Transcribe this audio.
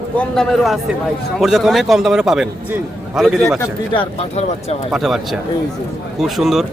কম দামেরও আছে ভাই, পর্যায়ক্রমে কম দামেরও পাবেন। জি, ভালো গেদি বাচ্চা। বিডার পাঠার বাচ্চা ভাই। পাঠা বাচ্চা। এই যে খুব সুন্দর।